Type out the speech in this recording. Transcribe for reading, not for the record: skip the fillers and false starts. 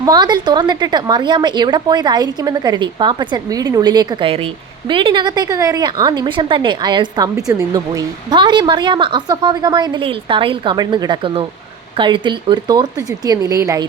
വാതിൽ തുറന്നിട്ടിട്ട് മറിയാമ്മ എവിടെ പോയതായിരിക്കുമെന്ന് കരുതി പാപ്പച്ചൻ വീടിനുള്ളിലേക്ക് കയറി. വീടിനകത്തേക്ക് കയറിയ ആ നിമിഷം തന്നെ അയാൾ സ്തംഭിച്ചു നിന്നുപോയി. ഭാര്യ മറിയാമ്മ അസ്വാഭാവികമായ നിലയിൽ തറയിൽ കമിഴ്ന്നു കിടക്കുന്നു. കഴുത്തിൽ ഒരു തോർത്ത് ചുറ്റിയ നിലയിലായി.